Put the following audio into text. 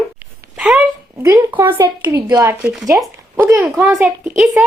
Her gün konseptli videolar çekeceğiz. Bugün konsepti ise